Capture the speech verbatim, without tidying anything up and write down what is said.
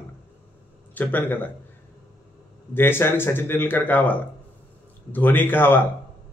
చెప్పాను కదా, దేశానికి సచిన్ టెండూల్కర్ కావాలి, ధోని కావాలి.